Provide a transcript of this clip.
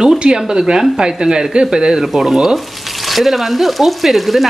150 gram பைத்தங்காய் இருக்குது. இப்போ இதை இதில் போடுங்க. இதில் வந்து உப்பு இருக்குது.